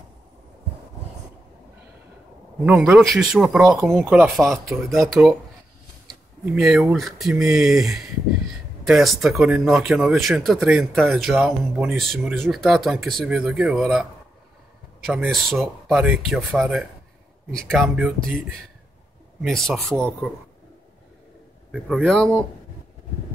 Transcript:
Non velocissimo, però comunque l'ha fatto, e dato i miei ultimi test con il Nokia 930 è già un buonissimo risultato, anche se vedo che ora ci ha messo parecchio a fare il cambio di messa a fuoco. Riproviamo.